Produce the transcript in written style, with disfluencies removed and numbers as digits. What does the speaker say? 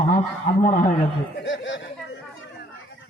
হাঁস আধমরা হয়ে গেছে।